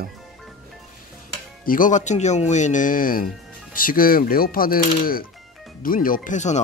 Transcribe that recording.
이거 같은 경우에는 지금 레오파드 눈 옆에서